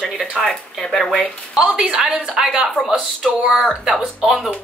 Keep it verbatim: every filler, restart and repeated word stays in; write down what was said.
I need to tie in a better way. All of these items I got from a store that was on the